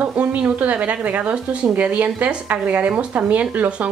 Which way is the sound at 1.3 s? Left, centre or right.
Right.